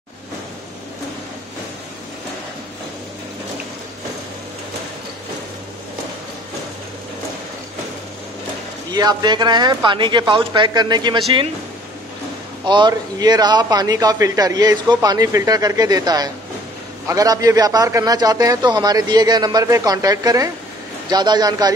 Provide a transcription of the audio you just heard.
ये आप देख रहे हैं पानी के पाउच पैक करने की मशीन, और ये रहा पानी का फिल्टर। ये इसको पानी फिल्टर करके देता है। अगर आप ये व्यापार करना चाहते हैं तो हमारे दिए गए नंबर पे कांटेक्ट करें। ज़्यादा जानकारी।